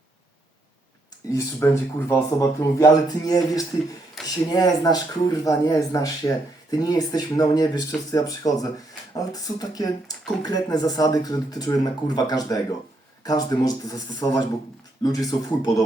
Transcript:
I jeszcze będzie, kurwa, osoba, która mówi, ale ty nie wiesz, ty się nie znasz, kurwa, nie znasz się, ty nie jesteś mną, nie wiesz, przez co ja przychodzę. Ale to są takie konkretne zasady, które dotyczą jednak, kurwa, każdego. Każdy może to zastosować, bo ludzie są w chuj podobni.